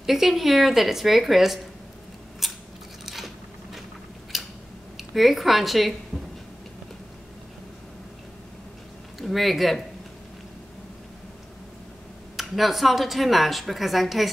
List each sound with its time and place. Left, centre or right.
0.0 s speech: centre
2.4 s scissors: centre
4.3 s scissors: centre
4.9 s speech: centre
9.2 s speech: centre
12.4 s speech: centre